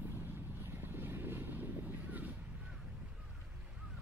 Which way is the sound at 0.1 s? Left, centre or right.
Right.